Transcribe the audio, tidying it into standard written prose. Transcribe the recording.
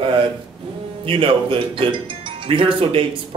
You know, the rehearsal dates.